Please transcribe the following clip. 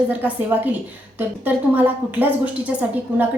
जर का सेवा केली तर तुम्हाला कुठल्याच गोष्टीच्यासाठी कुणाकडे.